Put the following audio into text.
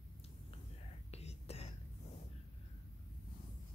Very good then.